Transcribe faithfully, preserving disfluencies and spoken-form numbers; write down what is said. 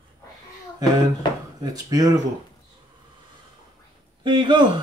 And it's beautiful. There you go.